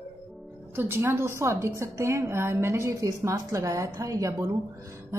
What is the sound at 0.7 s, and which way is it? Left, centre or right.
A woman's voice, right.